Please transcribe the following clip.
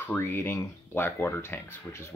Creating blackwater tanks, which is